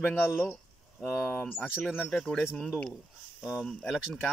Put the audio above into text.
బెంగాల్లో యాక్చువల్గా ఏంటంటే 2 డేస్ ముందు ఎలక్షన్.